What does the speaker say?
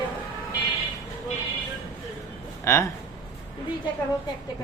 হ্যাঁ। 2 টাকা হোক, 1 টাকা।